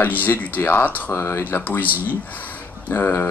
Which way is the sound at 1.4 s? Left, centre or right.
Left.